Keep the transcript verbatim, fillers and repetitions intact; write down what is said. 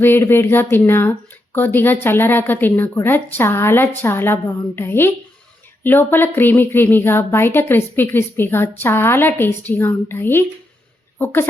వేడివేడిగా తిన్నా, కొద్దిగా చల్లరాక తిన్నా కూడా చాలా చాలా బాగుంటాయి. లోపల క్రీమీ క్రీమీగా, బయట క్రిస్పీ క్రిస్పీగా చాలా టేస్టీగా ఉంటాయి. ఒక్కసారి.